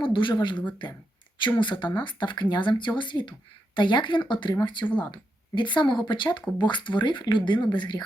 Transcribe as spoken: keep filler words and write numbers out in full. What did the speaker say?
Дуже важливу тему: чому сатана став князем цього світу та як він отримав цю владу. Від самого початку Бог створив людину без гріха.